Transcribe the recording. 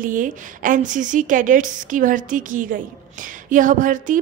लिए NCC cadets की भर्ती की गई। यह भर्ती।